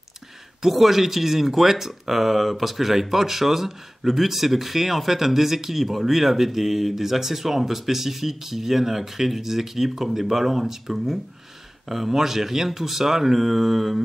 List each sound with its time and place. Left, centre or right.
0.6 s speech: centre